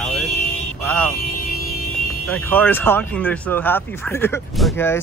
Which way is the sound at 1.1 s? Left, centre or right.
Left.